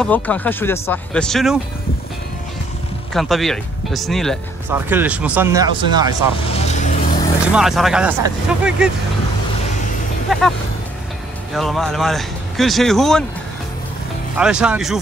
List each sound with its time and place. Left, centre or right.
0.0 s speech: centre
3.1 s speech: centre
6.4 s vehicle: centre
7.5 s speech: centre
10.3 s speech: centre
11.5 s speech: centre
14.3 s speech: centre